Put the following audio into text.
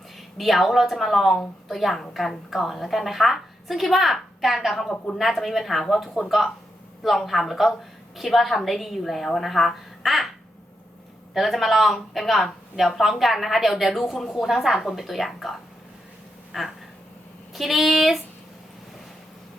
เดี๋ยวเราจะมาลองตัวอย่างกันก่อนแล้วกันนะคะ ซึ่งคิดว่าการกล่าวคำขอบคุณน่าจะไม่มีปัญหาเพราะว่าทุกคนก็ ลองทำแล้วก็คิดว่าทำได้ดีอยู่แล้วนะคะอ่ะ เดี๋ยวเราจะมาลองกันก่อน เดี๋ยวพร้อมกันนะคะ เดี๋ยวดูคุณครูทั้ง 3 คนเป็นตัวอย่างก่อน อ่ะ คิริส